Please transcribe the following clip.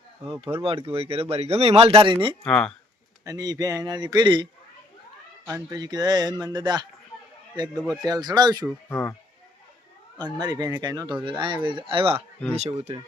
હવે ભરવાડ કે હોય કે રબારી, ગમે એ માલધારીની. અને એ ભેં એનાથી પીડી અને પછી કીધું, એ હનુમાન દાદા, એક ડબ્બો તેલ ચડાવશું. અને મારી ભેંને કાંઈ નહોતો થતો. અહીંયા આવ્યા નીચે ઉતરી.